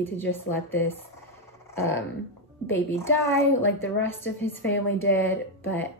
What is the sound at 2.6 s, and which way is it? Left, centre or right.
A woman's voice, centre.